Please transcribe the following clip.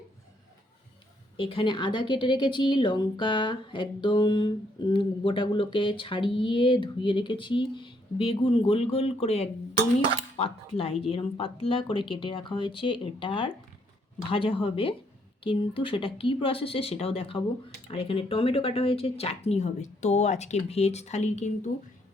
এখানে আদা কেটে রেখেছি, লঙ্কা একদম বোটাগুলোকে ছাড়িয়ে ধুয়ে রেখেছি, বেগুন গোল গোল করে একদমই পাতলা, এই যে এরকম পাতলা করে কেটে রাখা হয়েছে, এটার ভাজা হবে, কিন্তু সেটা কী প্রসেসে সেটাও দেখাবো। আর এখানে টমেটো কাটা হয়েছে, চাটনি হবে। তো আজকে ভেজ থালির কিন্তু।